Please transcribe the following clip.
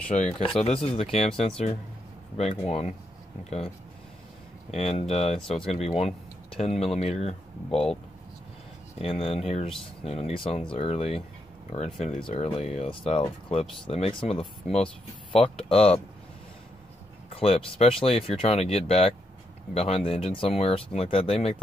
Show you. Okay, so this is the cam sensor for bank one. Okay, and so it's going to be 110 millimeter bolt, and then here's, you know, Nissan's early or Infiniti's early style of clips. They make some of the most fucked up clips, especially if you're trying to get back behind the engine somewhere or something like that. They make